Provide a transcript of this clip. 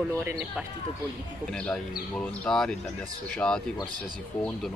Colore né partito politico. Dai volontari, dagli associati, qualsiasi fondo.